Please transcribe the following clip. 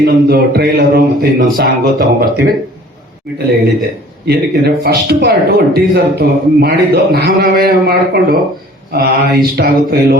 ಇನ್ನೊಂದು ಟ್ರೈಲರು ಮತ್ತು ಇನ್ನೊಂದು ಸಾಂಗು ತಗೊಂಡ್ಬರ್ತೀವಿ. ಮೀಟಲ್ಲಿ ಹೇಳಿದ್ದೆ. ಏನಕ್ಕೆ ಅಂದರೆ ಫಸ್ಟ್ ಪಾರ್ಟು ಒಂದು ಟೀಸರ್ ಮಾಡಿದ್ದು ನಾವೇ ಮಾಡಿಕೊಂಡು ಇಷ್ಟ ಆಗುತ್ತೋ ಇಲ್ಲೋ.